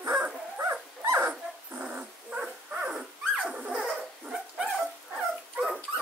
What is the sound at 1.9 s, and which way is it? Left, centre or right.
Dog, right.